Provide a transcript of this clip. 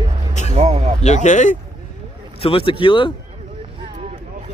You okay? Too much tequila?